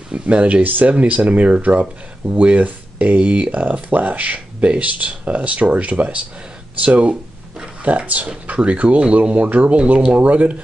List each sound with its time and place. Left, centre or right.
0.1 s speech: right
0.6 s speech: right
10.1 s speech: right